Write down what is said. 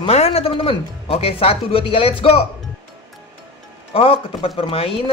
Mana teman-teman? Oke, 1, 2, 3, let's go. Oh, ke tempat permainan.